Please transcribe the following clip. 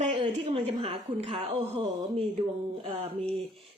อะไรเอ่ยที่กำลังจะมาหาคุณคะโอ้โห มีดวงมี